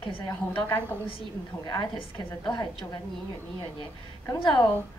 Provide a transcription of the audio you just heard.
其實有好多間公司唔同嘅 artist 其實都係做緊演員呢樣嘢，咁就。